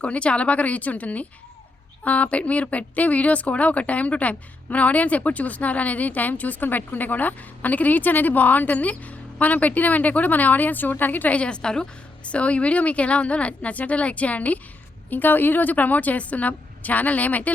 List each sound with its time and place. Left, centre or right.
0.0 s a woman's voice: left